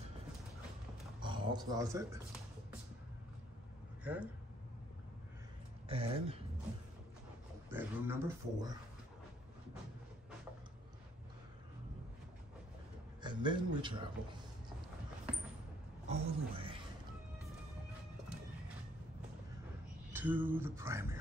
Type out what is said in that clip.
A hall closet. Okay. And bedroom number 4. And then we travel all the way to the primary.